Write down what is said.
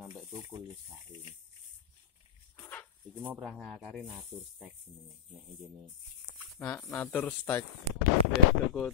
Sampai tukul wis garing. Iki mau pernah ngakari natur stek jenenge nek ngene. Nah, natur stek. Ya tuku.